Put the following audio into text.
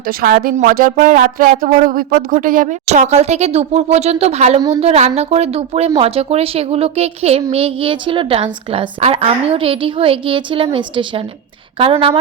তো সারাদিন মজার পরে রাত্রে এত বড় বিপদ ঘটে যাবে। সকাল থেকে দুপুর পর্যন্ত ভালো মন্দ রান্না করে দুপুরে মজা করে সেগুলোকে খেয়ে মেয়ে গিয়েছিল ডান্স ক্লাস, আর আমিও রেডি হয়ে গিয়েছিলাম স্টেশনে, কারণ আমার।